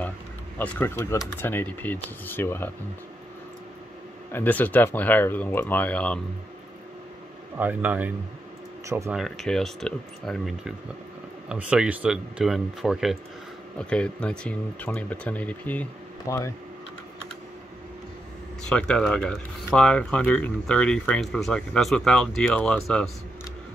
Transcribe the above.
Let's quickly go to 1080p just to see what happens. And this is definitely higher than what my i9 12900KS did. I didn't mean to. I'm so used to doing 4K. Okay, 1920 by 1080p. Apply. Check that out, guys. 530 frames per second. That's without DLSS.